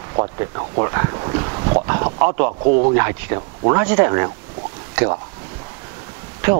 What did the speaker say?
こうやって、これ、あとはこういうふうに入ってきて、同じだよね、手は。手は。